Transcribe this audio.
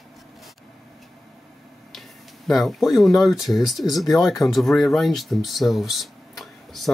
Now, what you'll notice is that the icons have rearranged themselves. So